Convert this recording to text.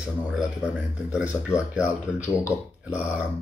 Relativamente, interessa più che altro il gioco, la